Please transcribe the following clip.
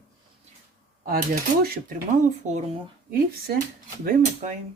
А для того, щоб тримало форму. І все, вимикаємо.